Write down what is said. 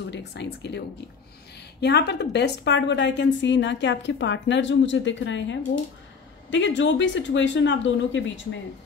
Zodiac science के लिए होगी। यहाँ पर the best part what I can see ना कि आपके पार्टनर जो मुझे दिख रहे हैं वो देखिए, जो भी सिचुएशन आप दोनों के बीच में है।